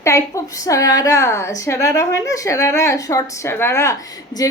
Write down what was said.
Type of sharara, sharara হয় না, sharara, short sharara.